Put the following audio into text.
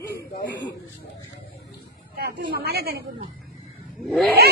ಕುರ್ಮ ಮನೆ ಕುರ್ಮ.